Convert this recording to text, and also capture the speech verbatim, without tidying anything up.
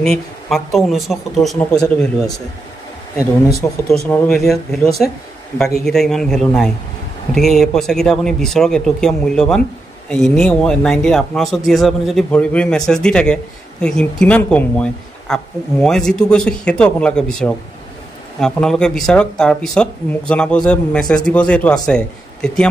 মাত্ৰ ঊনৈছশ সত্তৰ চনৰ পইচাটো ভেলু আছে। এইটো ঊনৈছশ সত্তৰ চনৰো ভেলু ভেলু আছে, বাকীকেইটা ইমান ভেলু নাই। গতিকে এই পইচাকেইটা আপুনি বিচাৰক, এটকীয়া মূল্যৱান। এনেই নাইনটি আপোনাৰ ওচৰত যি আছে, আপুনি যদি ভৰি ভৰি মেছেজ দি থাকে, কিমান ক'ম মই? মই যিটো কৈছোঁ সেইটো আপোনালোকে বিচাৰক, আপোনালোকে বিচাৰক, তাৰপিছত মোক জনাব যে মেছেজ দিব যে এইটো আছে, তেতিয়া।